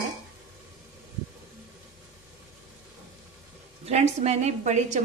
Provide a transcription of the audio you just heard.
Friends, मैंने बड़े चम्मच।